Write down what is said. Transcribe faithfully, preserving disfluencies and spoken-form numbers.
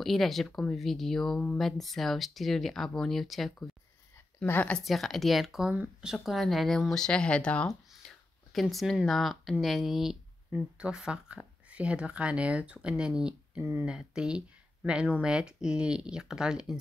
وإلى عجبكم الفيديو ما تنساوش ديروا لي abonner وتشاركوا مع الأصدقاء ديالكم. شكرا على المشاهدة. كنتمنى انني نتوفق في هذه القناة وانني نعطي معلومات اللي يقدر الإنسان.